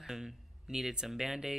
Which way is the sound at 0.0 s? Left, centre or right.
Centre.